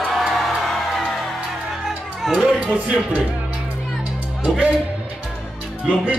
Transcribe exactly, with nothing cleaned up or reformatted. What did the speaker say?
Por hoy y por siempre. ¿Ok? Los mismos.